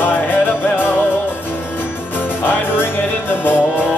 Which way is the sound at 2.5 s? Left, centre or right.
Left.